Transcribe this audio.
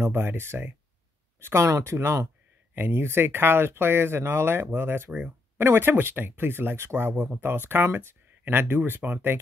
Nobody say. It's gone on too long. And you say college players and all that, well, that's real. But anyway, tell me what you think. Please like, subscribe, welcome thoughts, comments. And I do respond. Thank you.